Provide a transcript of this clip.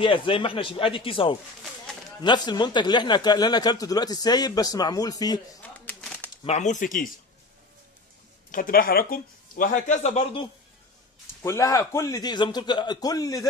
اكياس زي ما إحنا شايفين. ادي الكيس اهو، نفس المنتج اللي أنا اكلته دلوقتي السايب، بس معمول في كيس. خدت بال حضراتكم؟ وهكذا برضو كلها، كل دي زي ما قلت لكم، كل ده.